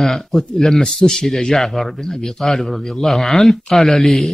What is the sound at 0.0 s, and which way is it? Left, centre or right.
A man's voice, centre.